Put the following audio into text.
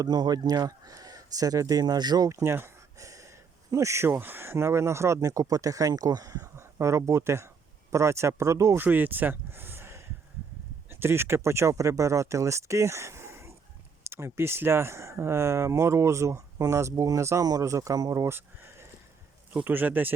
Одного дня, середина жовтня. Ну що, на винограднику потихеньку роботи, праця продовжується. Трішки почав прибирати листки. Після морозу, у нас був не заморозок, а мороз. Тут уже 10.